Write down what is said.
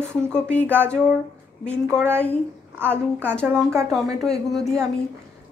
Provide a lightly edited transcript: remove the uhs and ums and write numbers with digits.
ফুলকপি, গাজর, বিন কড়াই, আলু, কাঁচা লঙ্কা, টমেটো এগুলো দিয়ে আমি